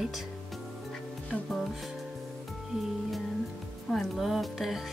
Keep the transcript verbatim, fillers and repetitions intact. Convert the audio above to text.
Above the, um, oh, I love this.